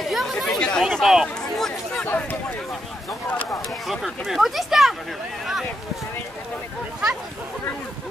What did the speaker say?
Hold the ball. Hooker, come here. Bautista! Right here.